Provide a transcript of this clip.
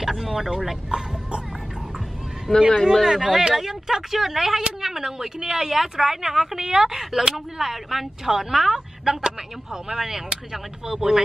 អត់មកដល់ like ហ្នឹងហើយមើល ហ្នឹងហើយឥឡូវយើងធ្វើខ្ជឿនហើយយើងញ៉ាំអានឹងមួយគ្នា Yes, right អ្នកនរគ្នាឥឡូវនោះគ្នា like ឲ្យបានច្រើនមកដឹងតែម៉ាក់ខ្ញុំព្រមហើយបានអ្នកនរគ្នាចង់ឲ្យធ្វើព្រោះ។